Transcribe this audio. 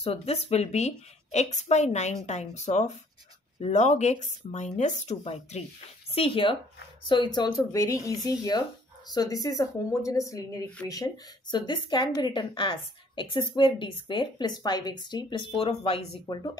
So this will be x by 9 times of log x minus 2 by 3. See here, so it's also very easy here. So this is a homogeneous linear equation. So this can be written as x square d square plus 5xd plus 4 of y is equal to